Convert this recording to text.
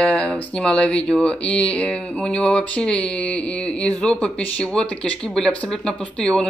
Снимала видео, и у него вообще и зоб, и пищевод, и кишки были абсолютно пустые. Он